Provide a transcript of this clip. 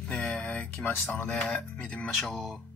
来ましたので、見てみましょう。